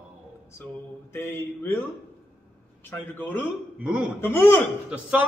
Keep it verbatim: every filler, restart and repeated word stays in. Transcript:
So they will try to go to Moon. The moon. The sun.